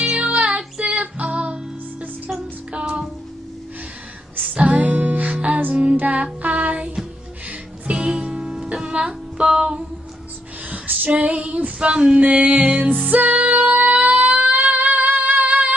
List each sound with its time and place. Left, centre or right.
0.0 s music: right
4.6 s music: right
5.9 s child singing: right
7.4 s music: right
9.5 s a sound: centre
10.7 s female singing: right
12.2 s music: right
12.7 s music: right
13.0 s music: right
14.3 s a sound: right
15.1 s a sound: right
15.4 s a sound: right